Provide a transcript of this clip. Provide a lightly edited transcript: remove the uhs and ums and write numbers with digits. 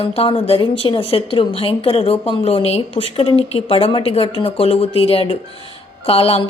తాను ధరించిన శత్రు భయంకర రూపంలోనే పుష్కరిణికి పడమటి గట్టున కొలువు తీరాడు.